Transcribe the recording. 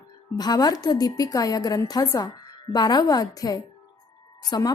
भावार्थ दीपिका या ग्रंथाचा 12वा अध्याय समाप्त.